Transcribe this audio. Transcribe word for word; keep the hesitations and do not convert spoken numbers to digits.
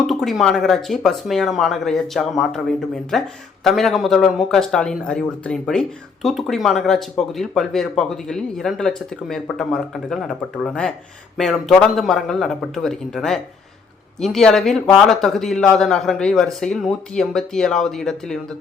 தூத்துக்குடி மாநகராட்சியை பசுமையான மாநகராட்சியாக மாற்ற வேண்டும் என்ற தமிழக முதல்வர் மு க ஸ்டாலின் அறிவுறுத்தலின்படி தூத்துக்குடி மாநகராட்சி பகுதியில் பல்வேறு பகுதிகளில் இரண்டு லட்சத்துக்கும் மேற்பட்ட மரக்கன்றுகள் நடப்பட்டுள்ளன. மேலும் தொடர்ந்து மரங்கள் நடப்பட்டு வருகின்றன. இந்திய அளவில் வாழ தகுதியில்லாத நகரங்களில் வரிசையில் நூற்றி எண்பத்தி ஏழாவது இடத்தில் இருந்த.